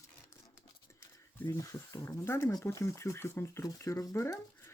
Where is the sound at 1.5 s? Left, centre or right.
Left.